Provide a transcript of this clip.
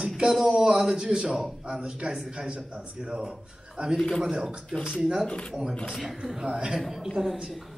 実家の住所、控室で書いちゃったんですけど、アメリカまで送ってほしいなと思いました。はい。いかがでしょうか。